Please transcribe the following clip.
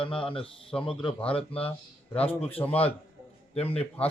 અને સમગ્ર ભારતના રાજપૂત સમાજ તેમને ફાંસી.